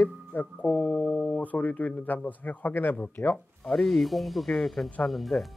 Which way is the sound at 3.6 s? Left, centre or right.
Centre.